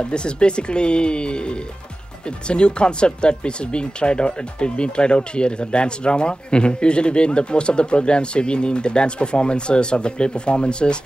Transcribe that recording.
This is basically, it's a new concept that which is being tried out here. It's a dance drama. Usually, in the most of the programs you've been in the dance performances or the play performances.